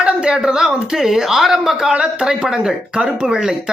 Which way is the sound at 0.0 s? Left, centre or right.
Centre.